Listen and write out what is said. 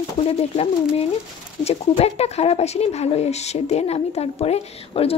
খুলে দেখলাম রুমে এনে যে খুব একটা খারাপ আসেনি, ভালোই এসছে। দেন আমি তারপরে ওর জন্য।